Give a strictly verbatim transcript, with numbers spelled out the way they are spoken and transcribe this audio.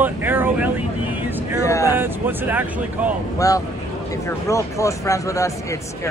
Aero L E Ds, Aero Yeah. L E Ds, what's it actually called? Well, if you're real close friends with us, it's